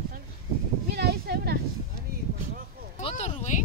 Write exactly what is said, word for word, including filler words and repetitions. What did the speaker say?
Mira, ahí cebra. Foto, Rubén.